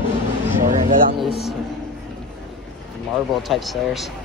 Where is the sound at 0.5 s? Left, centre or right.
Right.